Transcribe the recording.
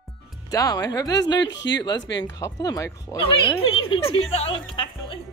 Damn, I hope there's no cute lesbian couple in my closet. Wait, can you do that? I was cackling.